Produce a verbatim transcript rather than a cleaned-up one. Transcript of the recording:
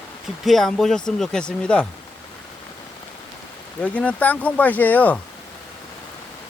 비 피해 안 보셨으면 좋겠습니다. 여기는 땅콩밭이에요.